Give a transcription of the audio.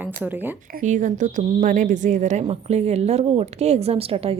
Thanks ಅವರಿಗೆ. ಈಗಂತೂ ತುಂಬಾ ಬ್ಯುಸಿ ಇದ್ದಾರೆ. ಮಕ್ಕಳಿಗೆ ಎಲ್ಲರಿಗೂ ಒಟ್ಟಿಗೆ ಎಕ್ಸಾಮ್ ಸ್ಟಾರ್ಟ್ ಆಗಿದೆ.